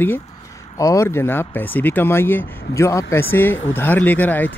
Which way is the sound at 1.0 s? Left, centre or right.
Left.